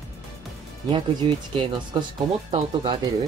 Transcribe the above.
211系の少しこもった音が出る。